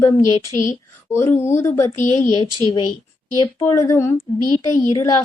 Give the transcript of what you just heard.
ஏற்றி ஒரு ஊதுபத்தியை ஏற்றி வை. எப்பொழுதும் வீட்டை இருளாக.